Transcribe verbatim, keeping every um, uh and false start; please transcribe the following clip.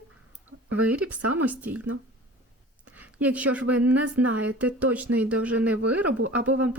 виріб самостійно. Якщо ж ви не знаєте точної довжини виробу або вам